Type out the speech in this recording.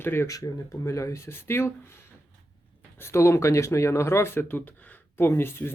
Якщо я не помиляюся, стіл. Столом, звісно, я награвся, тут повністю.